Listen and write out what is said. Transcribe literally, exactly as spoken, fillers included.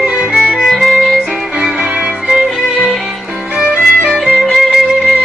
(no speech)